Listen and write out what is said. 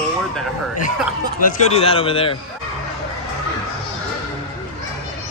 Forward, that hurt. Let's go do that over there.